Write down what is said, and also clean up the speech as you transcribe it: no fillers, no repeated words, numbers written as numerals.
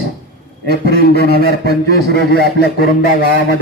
April 2025 रोजी आपल्या कुरुंदा गावामध्ये.